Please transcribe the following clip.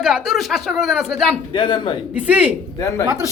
টাকা। ধরুন 700 করে দেন আজকে, যান। দিয়ে দেন ভাই। দিছি। দেন ভাই। মাত্র।